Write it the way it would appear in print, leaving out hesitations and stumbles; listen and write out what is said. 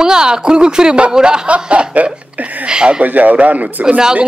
Umwaka uri gucura imbabura. Ariko jya urantutse. Ntabwo.